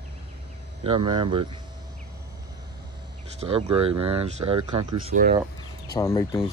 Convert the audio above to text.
Yeah, man, but just to upgrade, man. Just add a concrete slab. Trying to make things